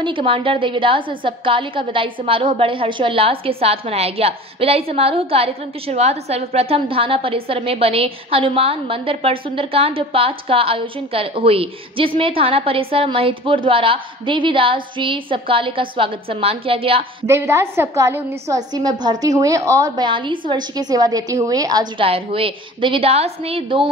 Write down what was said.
Commander Devidas सपकाले का विदाई समारोह बड़े हर्षोल्लास के साथ मनाया गया। विदाई समारोह कार्यक्रम की शुरुआत सर्वप्रथम थाना परिसर में बने हनुमान मंदिर पर सुंदरकांड पाठ का आयोजन कर हुई, जिसमें थाना परिसर महिदपुर द्वारा देवीदास जी सपकाले का स्वागत सम्मान किया गया। देवीदास सपकाले 1980 में भर्ती हुए और 42 वर्ष की सेवा देते हुए आज रिटायर हुए। देवीदास ने दो